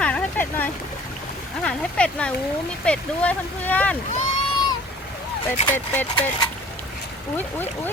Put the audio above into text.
หารให้เป็ดหน่อย อาหารให้เป็ดหน่อยอู้มีเป็ดด้วยเพื่อนๆ เป็ดเป็ดเป็ดเป็ด อุ้ยอุ้ยอุ้ย